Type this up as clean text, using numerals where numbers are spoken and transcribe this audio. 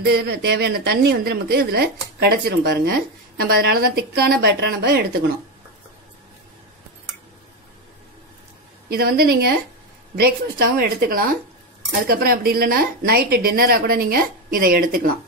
தேவையான தண்ணி வந்து நமக்கு இதுல கிடைச்சிரும் பாருங்க. நம்ம அதனாலதான் திக்கான பேட்டரா நம்ம எடுத்துக்கணும். இதை வந்து நீங்க பிரேக்ஃபாஸ்டாகவும் எடுத்துக்கலாம். அதுக்கப்புறம் அப்படி இல்லைன்னா நைட்டு டின்னரா கூட நீங்க இதை எடுத்துக்கலாம்.